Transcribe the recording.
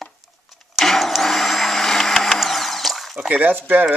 Okay, that's better.